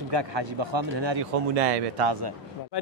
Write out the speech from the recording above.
کاک حاجی بەخوا من هەناری خۆم و نایەمێ تازە.